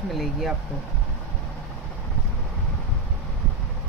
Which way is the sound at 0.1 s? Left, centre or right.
Centre.